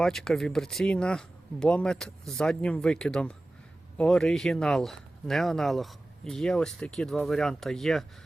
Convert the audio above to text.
Пачка вібраційна Бомет з заднім викидом. Оригінал, не аналог. Є ось такі два варіанти. Є.